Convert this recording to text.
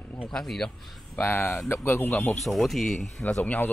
Cũng không khác gì đâu. Và động cơ khung gầm hộp số thì là giống nhau rồi.